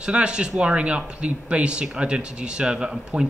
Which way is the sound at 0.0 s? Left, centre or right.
Centre.